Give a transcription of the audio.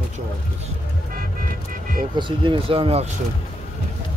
Ochiq orqasi. Orqa сиденье si ham yaxshi.